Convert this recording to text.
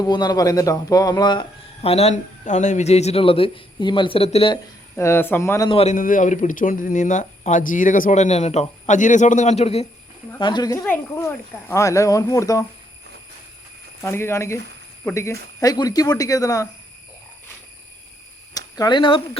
പോകുന്നാണ് പറയുന്നത് കേട്ടോ. അപ്പോൾ നമ്മളെ അനാൻ ആണ് വിജയിച്ചിട്ടുള്ളത്. ഈ മത്സരത്തിലെ സമ്മാനം എന്ന് പറയുന്നത് അവർ പിടിച്ചുകൊണ്ടിരുന്ന ആ ജീരക സോഡ തന്നെയാണ് കേട്ടോ. ആ ജീരക സോഡ ഒന്ന് കാണിച്ചു കൊടുക്ക്, കാണിച്ചു കൊടുക്ക്. എനിക്കും കൊടുക്കാം. ആ, അല്ല, ഓനക്കും കൊടുത്തോ. കാണിക്ക്, കാണിക്ക്, പൊട്ടിക്ക്. ഹൈ, കുലുക്കി പൊട്ടിക്കരുതടാ. കളീന അത്.